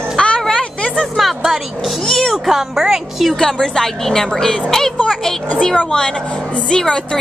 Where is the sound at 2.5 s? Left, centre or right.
Centre.